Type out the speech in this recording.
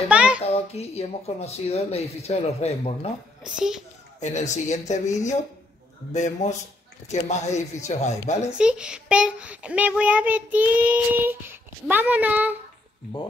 Hemos estado aquí y hemos conocido el edificio de los Rainbow, ¿no? Sí. En el siguiente vídeo vemos qué más edificios hay, ¿vale? Sí, pero me voy a vestir. Vámonos. Voy.